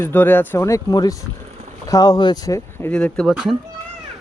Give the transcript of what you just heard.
ধরে আছে, অনেক মরিচ খাওয়া হয়েছে, এই যে দেখতে পাচ্ছেন।